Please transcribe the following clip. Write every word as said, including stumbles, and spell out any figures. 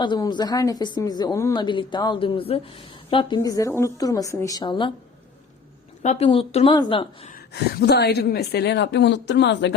Adımımızı, her nefesimizi onunla birlikte aldığımızı Rabbim bizlere unutturmasın inşallah. Rabbim unutturmaz da bu da ayrı bir mesele. Rabbim unutturmaz da.